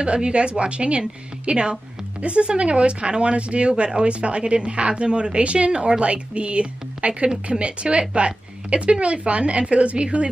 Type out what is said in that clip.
Of you guys watching, and you know, this is something I've always kind of wanted to do, but always felt like I didn't have the motivation or like I couldn't commit to it, but it's been really fun. And for those of you who leave